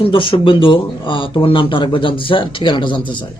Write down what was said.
দর্শক বন্ধু, তোমার নামটা আরেকবার জানতে চাই আর ঠিকানাটা জানতে চাই।